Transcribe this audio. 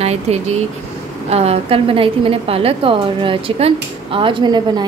बनाए थे जी, कल बनाई थी मैंने पालक और चिकन, आज मैंने बनाई।